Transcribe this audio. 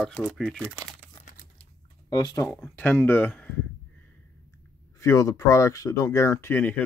Box of O-Pee-Chee. I just don't tend to feel the products that don't guarantee any hit.